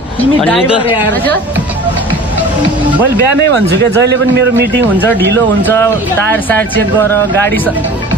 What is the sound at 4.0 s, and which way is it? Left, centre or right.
Speech, right.